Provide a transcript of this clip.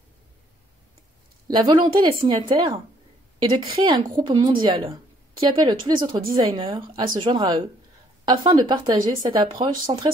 La volonté des signataires est de créer un groupe mondial qui appelle tous les autres designers à se joindre à eux afin de partager cette approche centrée.